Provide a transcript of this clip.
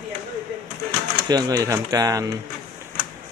เครื่องก็จะทำการ